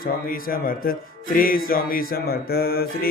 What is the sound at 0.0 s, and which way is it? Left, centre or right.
Speech, left.